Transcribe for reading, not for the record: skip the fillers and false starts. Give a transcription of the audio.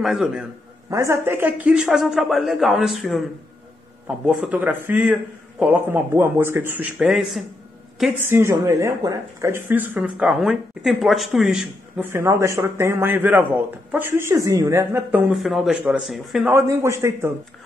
Mais ou menos. Mas até que aqui eles fazem um trabalho legal nesse filme. Uma boa fotografia, coloca uma boa música de suspense. Kate Singer no elenco, né? Fica difícil o filme ficar ruim. E tem plot twist. No final da história tem uma reviravolta. Plot twistzinho, né? Não é tão no final da história assim. O final eu nem gostei tanto.